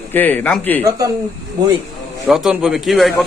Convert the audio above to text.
কে নাম কি? রতন ভূমি। রতন ভূমি। কি ভাই, কত?